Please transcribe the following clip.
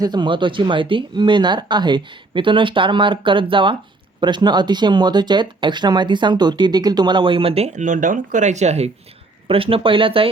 तसेच महत्त्वाची माहिती मिळणार आहे. मित्रांनो, स्टार मार्क करत जावा, प्रश्न अतिशय महत्त्वाचे आहेत. एक्स्ट्रा माहिती सांगतो, ती देखील तुम्हाला वहीमध्ये नोट डाऊन करायची आहे. प्रश्न पहिलाच आहे.